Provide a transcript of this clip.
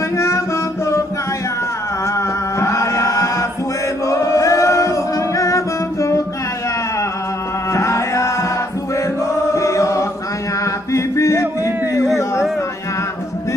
Mandou caia, Caia Suelo, Ossanha mandou caia, Caia Suelo, E Ossanha, bibi, bibi, Ossanha.